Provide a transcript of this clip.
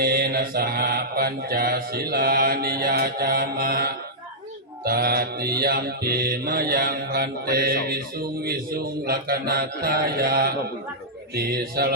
นะ สหะ ปัญจะ สีลานิ ยาจามะ ตติยัมปิ มะยัง ภันเต วิสุงวิสุง รักขะณัตถายะ ติสะร